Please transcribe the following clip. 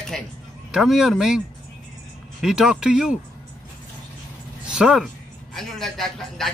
Come here, man. He talk to you. Sir.